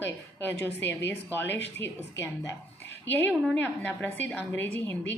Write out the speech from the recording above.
जो saviours college थी उसके अंदर। यही उन्होंने अपना प्रसिद्ध अंग्रेजी हिंदी।